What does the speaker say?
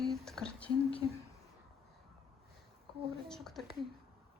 Картинки. Ковричок такий.